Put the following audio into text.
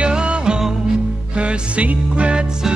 Home, her secrets.